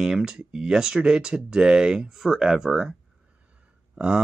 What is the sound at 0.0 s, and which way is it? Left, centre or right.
Speech, centre.